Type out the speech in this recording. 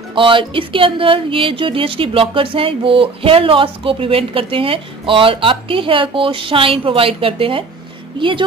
और इसके अंदर ये जो DHT blockers हैं वो हेयर लॉस को प्रिवेंट करते हैं और आपके हेयर को शाइन प्रोवाइड करते हैं। ये जो